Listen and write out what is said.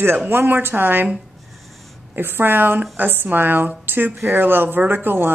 Do that one more time. A frown, a smile, two parallel vertical lines.